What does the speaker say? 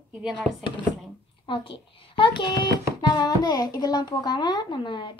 இது என்னோட second slime. Okay, நம்ம வந்து இதெல்லாம் போகாமல் நம்ம.